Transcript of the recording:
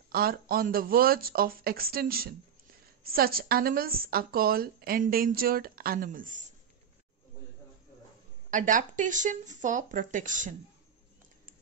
are on the verge of extinction. Such animals are called endangered animals. Adaptation for protection.